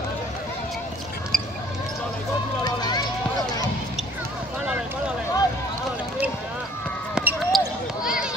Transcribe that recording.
落嚟，嗰次落嚟，翻落嚟，翻落嚟，翻落嚟，翻落嚟先，係啦。